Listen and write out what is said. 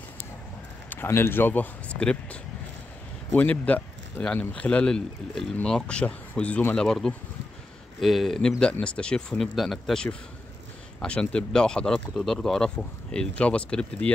عن ال JavaScript، ونبدأ يعني من خلال المناقشة والزملاء برضو نبدأ نستشف ونبدأ نكتشف عشان تبدأوا حضراتكم تقدروا تعرفوا ال JavaScript دي.